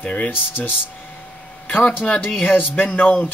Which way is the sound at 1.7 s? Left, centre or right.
Left.